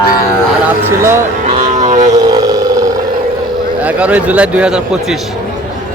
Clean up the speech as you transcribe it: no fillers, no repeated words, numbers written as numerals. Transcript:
আর আজ ছিল 11 জুলাই 2025।